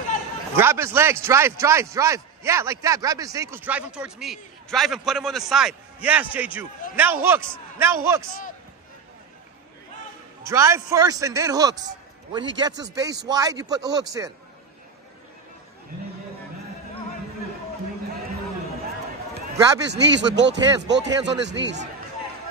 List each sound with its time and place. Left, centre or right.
0.6 s a man's voice: centre
10.4 s a man's voice: centre
19.9 s speech: right